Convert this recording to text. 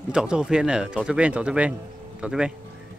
你走错边了，走这边，走这边，走这边。